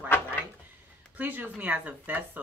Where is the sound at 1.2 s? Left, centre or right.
Right.